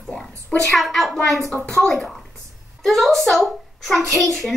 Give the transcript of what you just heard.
Forms, which have outlines of polygons. There's also truncation.